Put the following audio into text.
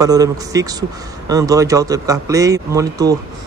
Panorâmico fixo, Android Auto Web CarPlay, monitor.